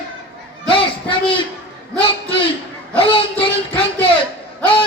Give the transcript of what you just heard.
দেশপ্রেমিক নেত্রী হেলেন জরিন খানকে। এই।